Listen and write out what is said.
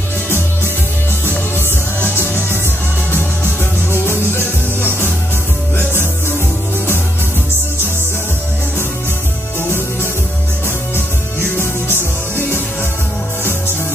Now and then there's a fool such as I am. Oh, you taught me how to.